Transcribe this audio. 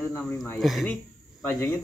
65 ya. Ini panjangnya.